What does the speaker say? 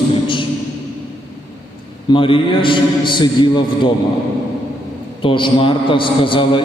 Зустріч. Марія ж сиділа вдома. Тож Марта сказала.